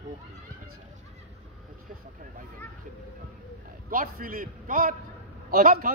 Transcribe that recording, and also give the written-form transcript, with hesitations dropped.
Håbløst, altså. Hold kæft, hvor kan man bare ikke være det bekendt, det kommer. Godt, Philip! Godt! Og Kom!